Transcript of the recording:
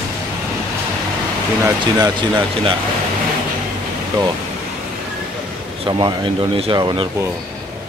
Cina, Cina, Cina, Cina. Tuh. Sama Indonesia wonderful.